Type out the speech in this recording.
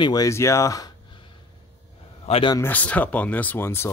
Anyways, yeah, I done messed up on this one, so.